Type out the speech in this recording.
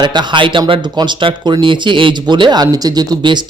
একটা হাইট আমরা কনস্ট্রাক্ট করে নিয়েছি এইচ বলে, আর নিচে যেহেতু বেসটা।